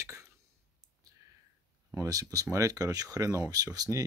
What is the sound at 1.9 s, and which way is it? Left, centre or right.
Speech, right.